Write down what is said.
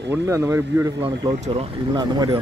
ஒன்று அந்த மாதிரி பியூட்டிஃபுல்லான க்ளவுட்ஸ் வரும், இல்லைன்னா அந்த மாதிரி.